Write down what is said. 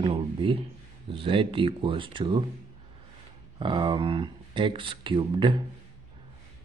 Will be z equals to x cubed.